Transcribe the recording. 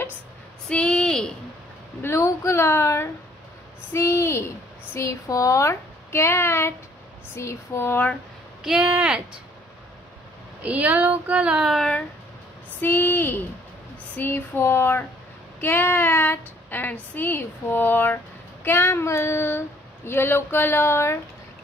C. Blue color. C. C for cat. C for cat. Yellow color. C. C for cat and C for camel. Yellow color.